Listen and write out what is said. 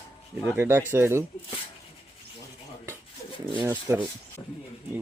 ఇది red oxide వేస్తారు.